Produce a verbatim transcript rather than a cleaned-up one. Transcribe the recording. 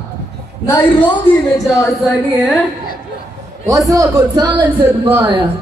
Nairobi imejaa wasanii, eh? Wase wako talented mbaya.